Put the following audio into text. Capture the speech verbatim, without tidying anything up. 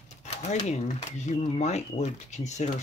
Praying you might would consider.